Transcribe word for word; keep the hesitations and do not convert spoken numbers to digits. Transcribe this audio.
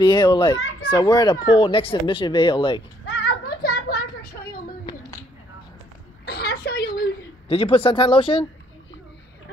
Viejo Lake. So we're at a pool next to Mission Viejo Lake. I'll go to that pool after I show you illusion. I'll show you illusion. Did you put suntan lotion?